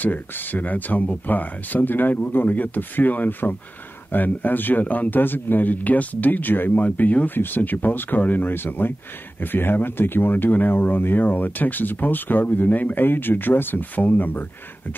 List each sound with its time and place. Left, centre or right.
0.0 s speech: left